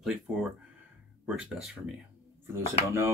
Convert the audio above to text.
Plate 4 works best for me. For those who don't know,